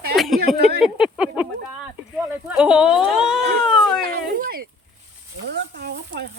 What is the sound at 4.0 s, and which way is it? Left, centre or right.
Speech, right.